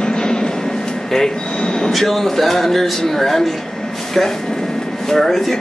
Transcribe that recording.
Hey. I'm chilling with Anders and Randy. Okay? Is that alright with you?